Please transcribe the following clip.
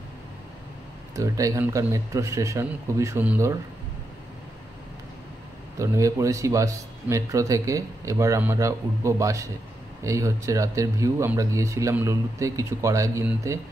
তো এটা এখানকার মেট্রো স্টেশন, খুবই সুন্দর। তো নেমে পড়েছি বাস মেট্রো থেকে, এবার আমরা উঠবো বাসে। এই হচ্ছে রাতের ভিউ। আমরা গিয়েছিলাম লুলুতে কিছু কড়াই কিনতে।